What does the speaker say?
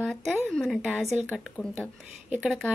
తర్వాత మనం టాజిల్ కట్టుకుంటాం. ఇక్కడ.